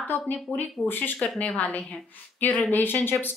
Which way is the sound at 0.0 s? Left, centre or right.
Left.